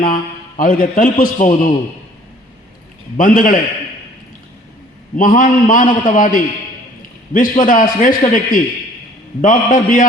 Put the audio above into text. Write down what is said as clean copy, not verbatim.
ಅವರಿಗೆ ತಲುಪಿಸ್ಬೋದು. ಬಂಧುಗಳೇ, ಮಹಾನ್ ಮಾನವತಾವಾದಿ, ವಿಶ್ವದ ಶ್ರೇಷ್ಠ ವ್ಯಕ್ತಿ ಡಾಕ್ಟರ್ ಬಿ.ಆರ್.